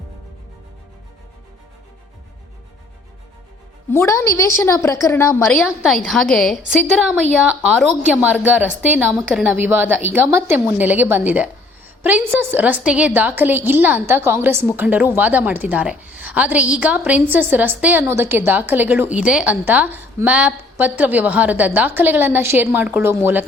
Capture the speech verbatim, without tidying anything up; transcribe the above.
ಮುಡಾ ನಿವೇಶನ ಪ್ರಕರಣ ಮರೆಯಾಗ್ತಾ ಇದ್ದ ಹಾಗೆ ಸಿದ್ದರಾಮಯ್ಯ ಆರೋಗ್ಯ ಮಾರ್ಗ ರಸ್ತೆ ನಾಮಕರಣ ವಿವಾದ ಈಗ ಮತ್ತೆ ಮುನ್ನೆಲೆಗೆ ಬಂದಿದೆ. ಪ್ರಿನ್ಸಸ್ ರಸ್ತೆಗೆ ದಾಖಲೆ ಇಲ್ಲ ಅಂತ ಕಾಂಗ್ರೆಸ್ ಮುಖಂಡರು ವಾದ ಮಾಡ್ತಿದ್ದಾರೆ. ಆದರೆ ಈಗ ಪ್ರಿನ್ಸಸ್ ರಸ್ತೆ ಅನ್ನೋದಕ್ಕೆ ದಾಖಲೆಗಳು ಇದೆ ಅಂತ ಮ್ಯಾಪ್, ಪತ್ರ ವ್ಯವಹಾರದ ದಾಖಲೆಗಳನ್ನು ಶೇರ್ ಮಾಡಿಕೊಳ್ಳುವ ಮೂಲಕ.